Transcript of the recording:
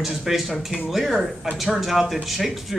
Which is based on King Lear. It turns out that Shakespeare.